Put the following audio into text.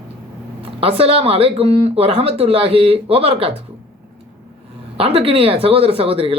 அஸ்ஸலாமு அலைக்கும் வரஹமத்துல்லாஹி வபரகாத்துஹு. அன்புக்கினிய சகோதர சகோதரிகளே.